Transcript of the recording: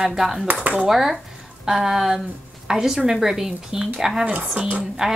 I've gotten before. I just remember it being pink. I haven't